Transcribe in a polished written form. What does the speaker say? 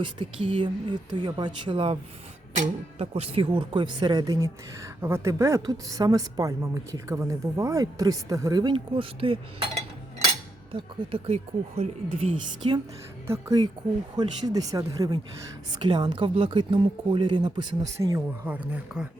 Ось такі, то я бачила також з фігуркою всередині в АТБ, а тут саме з пальмами тільки вони бувають. 300 гривень коштує. Так, такий кухоль 200, такий кухоль 60 гривень. Склянка в блакитному кольорі, написано синьо, гарна яка.